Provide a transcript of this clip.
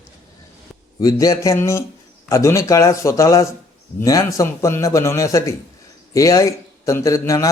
विद्यार्थ्यांनी आधुनिक काळात स्वतःला ज्ञानसंपन्न बनवण्यासाठी AI तंत्रज्ञानात.